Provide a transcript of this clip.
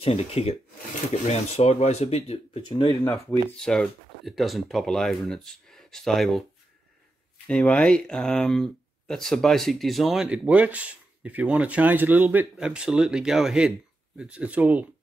Tend to kick it round sideways a bit, but you need enough width so it doesn't topple over and it's stable. Anyway, that's the basic design. It works. If you want to change it a little bit, absolutely go ahead. It's all.